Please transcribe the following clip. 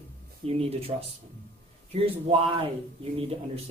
you need to trust him. Here's why you need to understand.